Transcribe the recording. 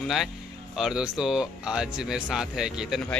है। और दोस्तों आज मेरे साथ है केतन भाई।